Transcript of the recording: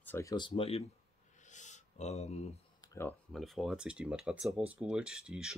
Zeige ich euch mal eben. Ja, meine Frau hat sich die Matratze rausgeholt. Die